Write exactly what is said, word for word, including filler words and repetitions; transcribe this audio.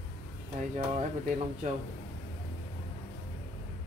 Thay cho ép pê tê Long Châu.